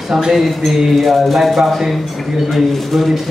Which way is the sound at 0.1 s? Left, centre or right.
Centre.